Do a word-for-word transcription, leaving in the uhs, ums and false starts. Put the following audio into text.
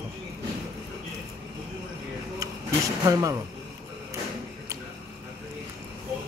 이십팔만 원.